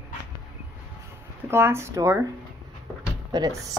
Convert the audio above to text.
The glass door, but it's